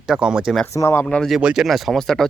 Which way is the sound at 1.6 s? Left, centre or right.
Centre.